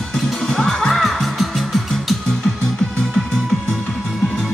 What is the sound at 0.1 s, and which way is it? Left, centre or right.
Music, centre.